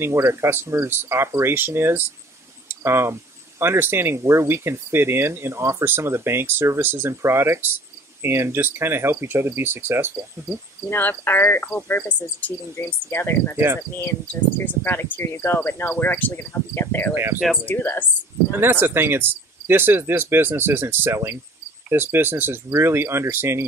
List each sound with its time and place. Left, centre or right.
0.0 s speech: right
10.9 s speech: left
14.8 s speech: left
18.6 s speech: right